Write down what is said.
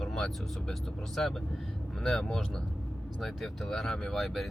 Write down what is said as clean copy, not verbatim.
Інформацію особисто про себе. Мене можна знайти в Телеграмі, Вайбері.